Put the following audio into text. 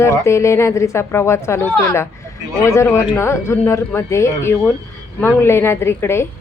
ते लेण्याद्रीचा प्रवास चालू केला. ओझरवरनं जुन्नरमध्ये येऊन मग लेण्याद्रीकडे.